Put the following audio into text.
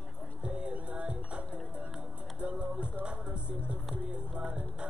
Day and night, the lonely stoner seems to free his mind at night.